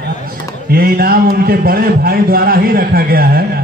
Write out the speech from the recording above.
ये इनाम उनके बड़े भाई द्वारा ही रखा गया है।